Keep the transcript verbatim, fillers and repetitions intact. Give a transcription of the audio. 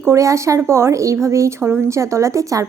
করে আসার পর এইভাবে এই ছলঞ্চা তলাতে চার।